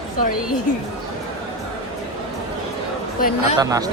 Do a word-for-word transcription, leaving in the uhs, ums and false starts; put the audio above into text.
Sorry. पण आता नाश्ता.